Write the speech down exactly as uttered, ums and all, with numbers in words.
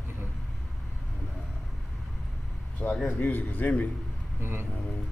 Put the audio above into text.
Mm-hmm. And, uh, so I guess music is in me. Mm-hmm. You know what I mean?